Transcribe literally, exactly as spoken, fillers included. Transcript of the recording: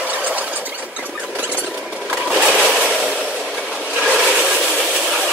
(no speech)